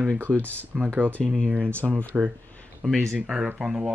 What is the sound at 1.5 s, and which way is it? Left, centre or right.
Speech, right.